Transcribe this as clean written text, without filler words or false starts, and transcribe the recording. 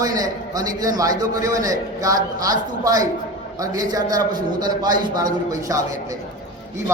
હોય ને અને એકબીજાને વાયદો કર્યો હોય ને કે આજ તું પાઈ અને 2-4 દાડા પછી હું તને પાઈશ, મારા જોડે પૈસા આવે એટલે. એ.